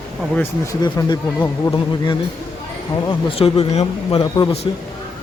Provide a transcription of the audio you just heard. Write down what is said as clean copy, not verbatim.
അപ്പോൾ ഗൈസ്, നിശ്ചിത ഫ്രണ്ടിൽ പോകുന്നത് നമുക്ക് ഇവിടെ നോക്കി കഴിഞ്ഞാൽ അവിടെ ബസ് സ്റ്റോപ്പിൽ പോയി കഴിഞ്ഞാൽ വരാപ്പുഴ ബസ്.